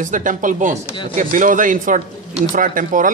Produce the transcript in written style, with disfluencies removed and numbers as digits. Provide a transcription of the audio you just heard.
This is the temple bone. Okay, below the infratemporal.